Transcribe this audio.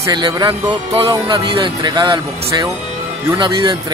Celebrando toda una vida entregada al boxeo y una vida entregada.